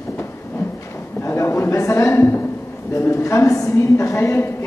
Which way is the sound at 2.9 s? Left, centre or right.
Left.